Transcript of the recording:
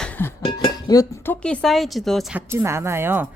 이 토끼 사이즈도 작진 않아요.